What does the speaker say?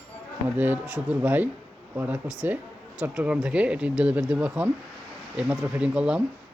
আমাদের শুকুর ভাই অর্ডার করছে চট্টগ্রাম থেকে, এটি ডেলিভারি দেবো এখন। এইমাত্র ফিটিং করলাম।